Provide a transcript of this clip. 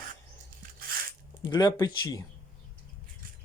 Для печі.